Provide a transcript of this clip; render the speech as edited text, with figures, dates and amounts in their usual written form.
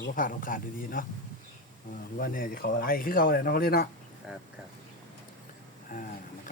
บ่พลาดโอกาสดีๆเนาะ ว่าเนี่ยจะเขาอะไรคือเก่าเลยเนาะเขาเรียกเนาะ ครับครับ นะค